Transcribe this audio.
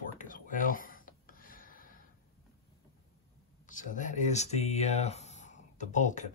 Work as well. So that is the bulk of